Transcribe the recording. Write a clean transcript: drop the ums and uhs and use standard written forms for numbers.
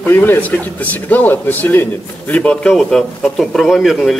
Появляются какие-то сигналы от населения, либо от кого-то о том, правомерно ли.